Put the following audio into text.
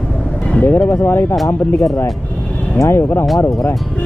देख रहे हो बस वाले कितना रामबंदी कर रहा है, यहाँ नहीं रोक रहा वहाँ रोक रहा है।